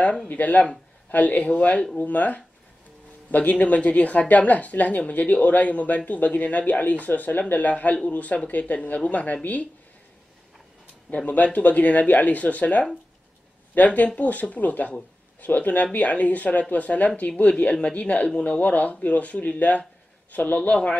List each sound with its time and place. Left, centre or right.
0.3 s a woman's voice: left
11.2 s a woman's voice: left